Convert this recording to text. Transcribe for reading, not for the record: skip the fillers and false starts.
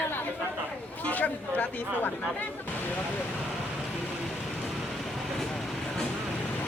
พี่ก็ราตรีสวัสดิ์นะ